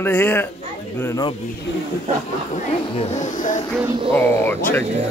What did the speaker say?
Here? Better not be. Yeah. Oh, check that.